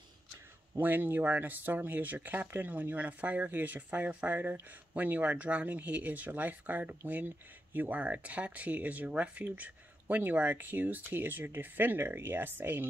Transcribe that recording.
When you are in a storm, he is your captain. When you are in a fire, he is your firefighter. When you are drowning, he is your lifeguard. When you are attacked, he is your refuge. When you are accused, he is your defender. Yes, amen.